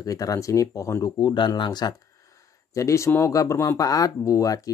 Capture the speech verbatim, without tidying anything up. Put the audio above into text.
Sekitaran sini pohon duku dan langsat. Jadi semoga bermanfaat buat kita.